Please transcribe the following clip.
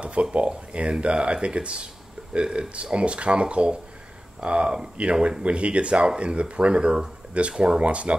The football. And I think it's almost comical, you know, when he gets out in the perimeter, this corner wants nothing.